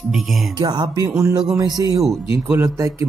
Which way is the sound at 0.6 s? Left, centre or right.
Right.